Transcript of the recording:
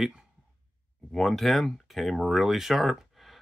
110 came really sharp.